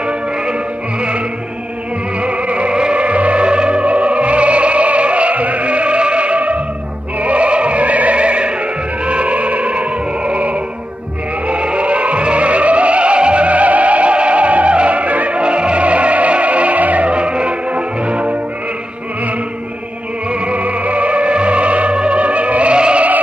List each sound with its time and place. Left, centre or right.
2.1 s music: right
20.2 s music: right